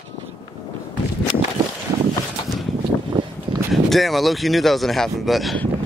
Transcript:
Damn, I low-key knew that was gonna happen, but